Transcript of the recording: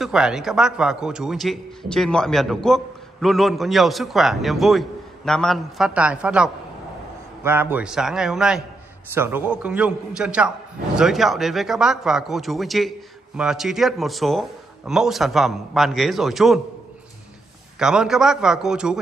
Sức khỏe đến các bác và cô chú anh chị trên mọi miền Tổ quốc, luôn luôn có nhiều sức khỏe, niềm vui, làm ăn, phát tài, phát lộc. Và buổi sáng ngày hôm nay, xưởng đồ gỗ Công Nhung cũng trân trọng giới thiệu đến với các bác và cô chú anh chị mà chi tiết một số mẫu sản phẩm bàn ghế rổi chun. Cảm ơn các bác và cô chú.